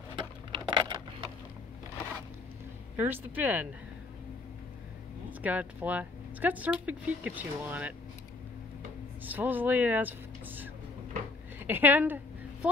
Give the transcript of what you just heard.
Here's the pin. It's got Surfing Pikachu on it. Supposedly it has and.